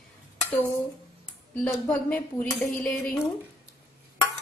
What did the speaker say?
तो लगभग मैं पूरी दही ले रही हूँ।